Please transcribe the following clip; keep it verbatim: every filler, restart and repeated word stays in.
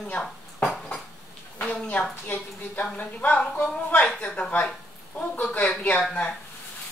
Ням. Ням-ням, я тебе там наливала. Ну-ка, умывайся давай. Фу, какая грязная.